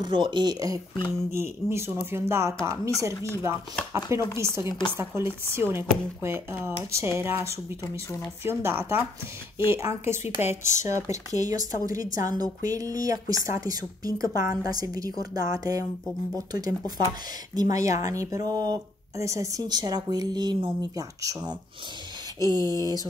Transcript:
E quindi mi sono fiondata, mi serviva, appena ho visto che in questa collezione comunque c'era, subito mi sono fiondata. E anche sui patch, perché io stavo utilizzando quelli acquistati su Pink Panda, se vi ricordate, un botto di tempo fa, di Maiani, però ad essere sincera quelli non mi piacciono e sono